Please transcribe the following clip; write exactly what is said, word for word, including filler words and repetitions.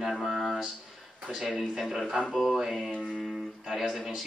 Más pues el centro del campo, en tareas defensivas.